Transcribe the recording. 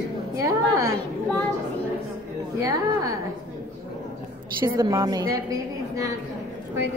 Yeah. Yeah. She's the mommy. That baby's not quite.